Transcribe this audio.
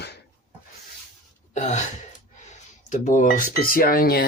Ach, to było specjalnie.